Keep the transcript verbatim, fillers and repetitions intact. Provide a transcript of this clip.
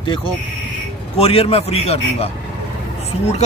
देखो कोरियर मैं फ्री कर दूंगा। सूट का।